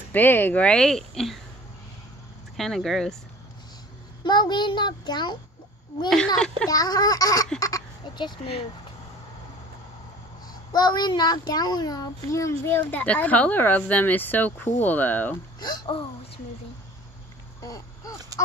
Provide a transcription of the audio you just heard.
Big, right? It's kind of gross. Well, we knocked down. We knocked down. It just moved. Well, we knocked down. We unveiled the color of them is so cool, though. Oh, it's moving.